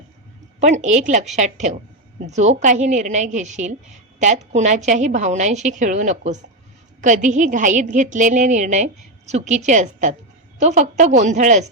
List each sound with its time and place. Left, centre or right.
0.6 s a woman's voice: right